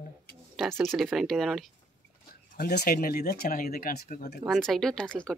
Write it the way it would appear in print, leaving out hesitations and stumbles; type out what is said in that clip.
Tassels different ಇದೆ ನೋಡಿ. ಒಂದೇ ಸೈಡ್ನಲ್ಲಿ ಇದೆ, ಚೆನ್ನಾಗಿದೆ, ಕಾಣಿಸ್ಬೇಕು ಅದಕ್ಕೆ. ಒಂದು ಸೈಡು ಟ್ಯಾಸಲ್ಸ್.